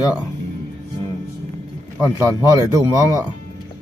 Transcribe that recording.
An tlan hma leh deuh mang a.